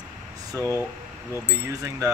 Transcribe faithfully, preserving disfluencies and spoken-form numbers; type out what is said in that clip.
So we'll be using the